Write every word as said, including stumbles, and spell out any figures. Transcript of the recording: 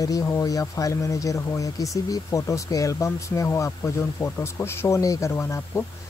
हो या file manager हो या किसी भी फ़ोटोज़ के एल्बम्स में हो, आपको जो उन फ़ोटोज़ को शो नहीं करवाना, आपको।